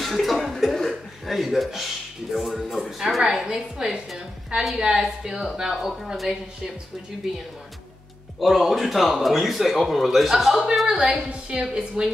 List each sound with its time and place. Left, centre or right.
0.0 s a woman's voice: centre
8.4 s a woman's voice: centre
11.2 s a woman's voice: right